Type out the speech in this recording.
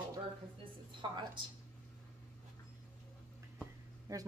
Holder because this is hot. There's